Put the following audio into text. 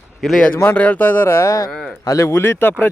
ಇಲ್ಲಿ ಯಜಮಾನ್ರು ಹೇಳ್ತಾ ಇದಾರೆ, ಅಲ್ಲಿ ಹುಲಿ ತಪ್ರೆ.